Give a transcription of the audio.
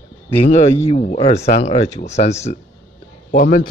0215232934。我们。